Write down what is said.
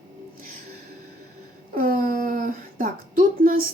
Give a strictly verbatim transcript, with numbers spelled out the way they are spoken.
Е, так, тут у нас.